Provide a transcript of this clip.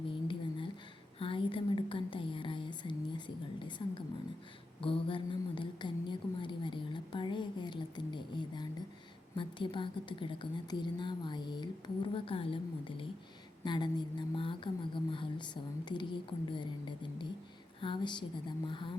വേണ്ടിവന്നാൽ ആയുധമെടുക്കാൻ തയ്യാറായ സന്യാസികളുടെ സംഘമാണ്. ഗോകർണം മുതൽ കന്യാകുമാരി വരെയുള്ള പഴയ കേരളത്തിന്റെ ഏതാണ്ട് മധ്യഭാഗത്തു കിടക്കുന്ന തിരുനാവായയിൽ പൂർവകാലം മുതലേ നടന്നിരുന്ന മാഘമക മഹോത്സവം തിരികെ കൊണ്ടുവരേണ്ടതിന്റെ ആവശ്യകത.